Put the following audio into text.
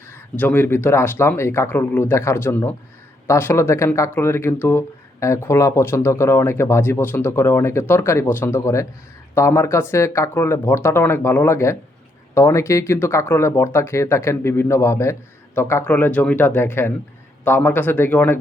জমির ভিতরে আসলাম এই কাঁকরোলগুলো দেখার জন্য। তা আসলে দেখেন কাঁকরোলের কিন্তু খোলা পছন্দ করে অনেকে, ভাজি পছন্দ করে অনেকে, তরকারি পছন্দ করে। তো আমার কাছে কাঁকরোলের ভর্তাটা অনেক ভালো লাগে। তো অনেকেই কিন্তু কাঁকরোলের ভর্তা খেয়ে থাকেন বিভিন্নভাবে। তো কাঁকরোলের জমিটা দেখেন, তো আমার কাছে দেখে অনেক।